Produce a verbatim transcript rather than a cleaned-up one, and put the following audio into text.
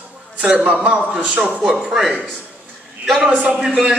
so that my mouth can show forth praise. Y'all know some people in